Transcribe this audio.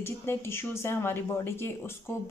जितने टिश्यूज़ हैं हमारी बॉडी के उसको।